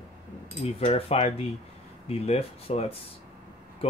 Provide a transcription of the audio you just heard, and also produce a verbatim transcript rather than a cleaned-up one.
We verified the, the lift, so let's go.